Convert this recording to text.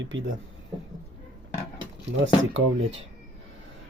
Піде. Нас цікавлять.